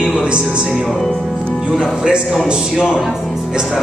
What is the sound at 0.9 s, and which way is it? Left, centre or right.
Speech, centre.